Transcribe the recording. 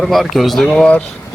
Var, gözleme var.